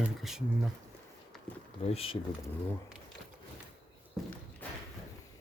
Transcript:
Jakaś inna. Wejście by było.